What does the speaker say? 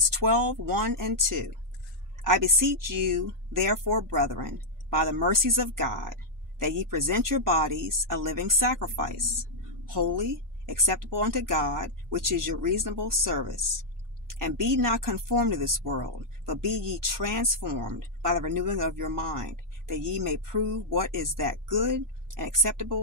12, 1 and 2. I beseech you, therefore, brethren, by the mercies of God, that ye present your bodies a living sacrifice, holy, acceptable unto God, which is your reasonable service. And be not conformed to this world, but be ye transformed by the renewing of your mind, that ye may prove what is that good and acceptable.